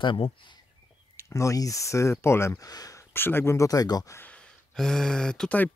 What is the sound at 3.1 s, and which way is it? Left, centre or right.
Speech, left.